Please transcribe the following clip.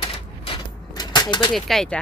ให้เบิ่งใกล้ๆ จ้ะ